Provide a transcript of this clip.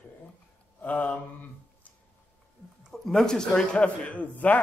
Okay. Notice very carefully that